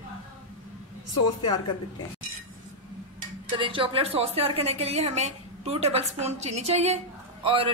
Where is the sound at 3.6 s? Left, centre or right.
Centre.